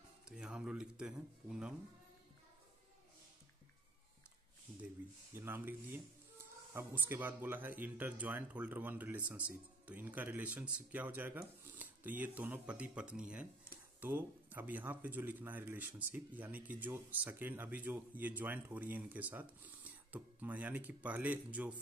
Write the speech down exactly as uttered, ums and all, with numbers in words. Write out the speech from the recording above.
तो यहाँ हम लोग लिखते हैं पूनम देवी, ये नाम लिख दिए। अब उसके बाद बोला है inter joint holder one relationship, तो इनका रिलेशनशिप क्या हो जाएगा, तो ये दोनों पति पत्नी है। तो अब यहाँ पे जो लिखना है रिलेशनशिप, यानी कि जो सेकेंड अभी जो ये ज्वाइंट हो रही है इनके साथ, तो यानी कि पहले जो।